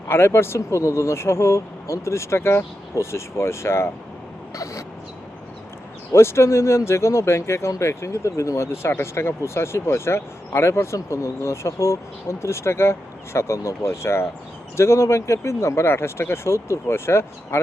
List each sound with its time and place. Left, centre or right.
0.1 s speech: left
4.5 s a sound: left
6.1 s speech: left